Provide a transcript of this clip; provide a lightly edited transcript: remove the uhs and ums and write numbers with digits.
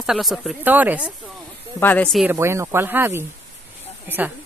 Hasta los suscriptores va a decir, bueno, ¿cuál Javi? O sea,